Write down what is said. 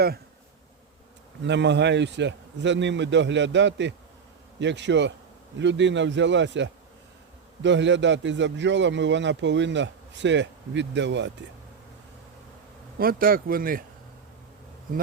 Я намагаюся за ними доглядати. Якщо людина взялася доглядати за бджолами, вона повинна все віддавати. Отак вони.